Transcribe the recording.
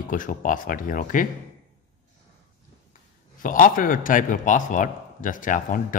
Ecoshop password here. Okay, so after you type your password, just tap on